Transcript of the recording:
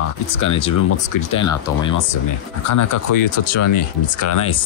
いつかね、自分も作りたいなと思いますよね。なかなかこういう土地はね、見つからないです。